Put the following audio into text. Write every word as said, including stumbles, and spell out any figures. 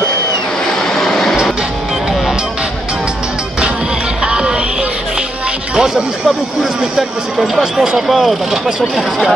Bon, ça bouge pas beaucoup le spectacle, mais c'est quand même vachement sympa bah, pour patienter jusqu'à